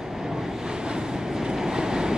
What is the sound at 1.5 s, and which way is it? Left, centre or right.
Train, right.